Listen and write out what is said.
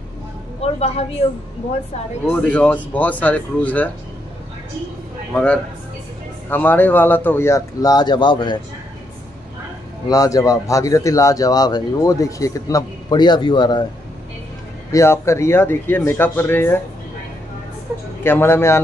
और वहाँ भी बहुत सारे, वो देखो बहुत सारे क्रूज है, मगर हमारे वाला तो यार लाजवाब है, लाजवाब, भागीरथी लाजवाब है। वो देखिए कितना बढ़िया व्यू आ रहा है। ये आपका रिया देखिए मेकअप कर रही है, कैमरा में आने।